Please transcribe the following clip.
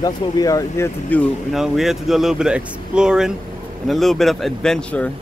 That's what we are here to do. You know, we're here to do a little bit of exploring and a little bit of adventure.